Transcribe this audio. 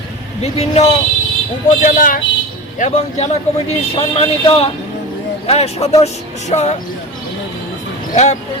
বিভিন্ন উপজেলা এবং জেলা কমিটির সম্মানিত সদস্য।